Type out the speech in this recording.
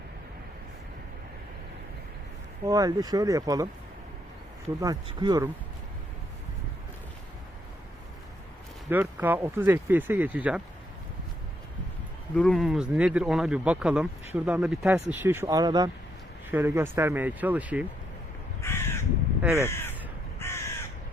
O halde şöyle yapalım. Şuradan çıkıyorum. 4K 30 FPS'e geçeceğim. Durumumuz nedir ona bir bakalım. Şuradan da bir ters ışığı şu aradan şöyle göstermeye çalışayım. Evet.